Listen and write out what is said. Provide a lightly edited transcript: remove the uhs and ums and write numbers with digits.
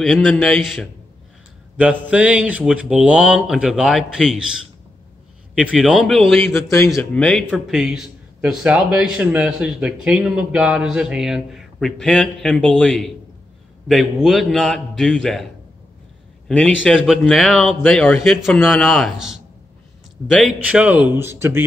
In the nation, the things which belong unto thy peace. If you don't believe the things that made for peace, the salvation message, the kingdom of God is at hand, repent and believe. They would not do that. And then he says, but now they are hid from thine eyes. They chose to be